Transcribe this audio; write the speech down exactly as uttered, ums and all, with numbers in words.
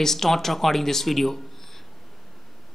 Start recording this video.